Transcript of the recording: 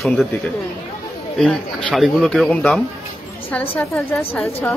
সন্ধ্যের দিকে। এই শাড়িগুলো কিরকম দাম? 7,500, 6,500।